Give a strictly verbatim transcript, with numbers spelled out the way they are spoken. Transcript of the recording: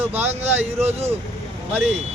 భాగంగా ఈరోజు మరి.